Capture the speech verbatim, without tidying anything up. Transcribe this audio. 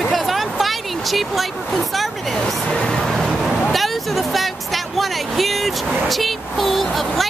Because I'm fighting cheap labor conservatives. Those are the folks that want a huge, cheap pool of labor.